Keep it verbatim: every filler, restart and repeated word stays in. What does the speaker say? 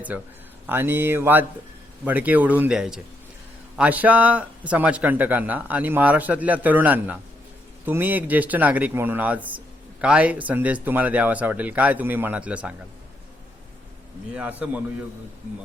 आणि वाद भडके उडवून द्यायचे. अशा समाजकंटकांना आणि महाराष्ट्रातल्या तरुणांना तुम्ही एक ज्येष्ठ नागरिक म्हणून आज काय संदेश तुम्हाला द्यावा असा वाटेल? काय तुम्ही मनातलं सांगाल? मी असं म्हणू.